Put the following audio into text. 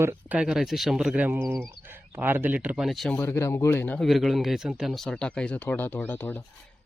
काय करायचं, 100 ग्रॅम, अर्ध्या लिटर पाण्यात 100 ग्रॅम गुळ आहे ना विरघळून घ्यायचं आणि त्यानुसार टाकायचं थोडा थोडा थोडा.